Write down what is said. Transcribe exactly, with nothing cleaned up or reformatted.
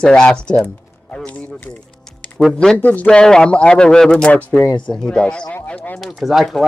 Say asked him. I would leave it be. With vintage though, I'm, I have a little bit more experience than he does. I, I almost because I collect.